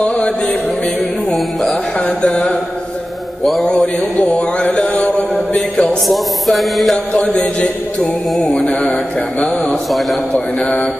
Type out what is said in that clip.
منهم أحدا. وعرضوا على ربك صفا لقد جئتمونا كما خلقناكم.